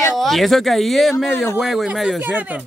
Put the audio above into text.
Y eso que ahí es medio juego y medio, ¿cierto?